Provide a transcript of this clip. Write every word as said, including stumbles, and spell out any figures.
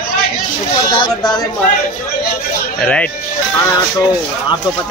Right. आठ सौ आठ सौ।